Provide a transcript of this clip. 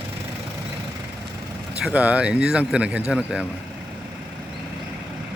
차가 엔진 상태는 괜찮을 거야 아마.